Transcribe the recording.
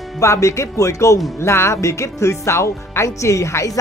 Và bí kíp cuối cùng là bí kíp thứ 6, anh chị hãy.